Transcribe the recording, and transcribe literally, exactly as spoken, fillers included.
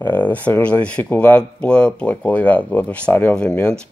Uh, sabemos da dificuldade pela, pela qualidade do adversário, obviamente.